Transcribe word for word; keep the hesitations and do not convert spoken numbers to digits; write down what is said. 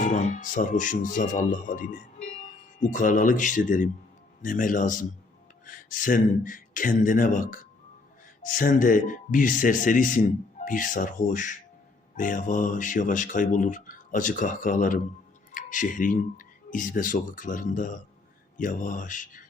Vuran sarhoşun zavallı haline. Ukalalık işte derim, neme lazım. Sen kendine bak. Sen de bir serserisin, bir sarhoş. Ve yavaş yavaş kaybolur acı kahkahalarım. Şehrin izbe sokaklarında yavaş.